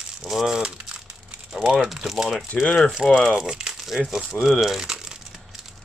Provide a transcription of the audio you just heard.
Come on. I wanted Demonic Tutor foil, but Faithless Looting.